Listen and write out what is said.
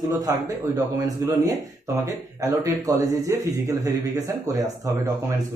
গুলো থাকবে, ওই ডকুমেন্টসগুলো নিয়ে তোমাকে অ্যালোটেড কলেজে যেয়ে ফিজিক্যাল ভেরিফিকেশন করে আসতে হবে ডকুমেন্টসগুলো।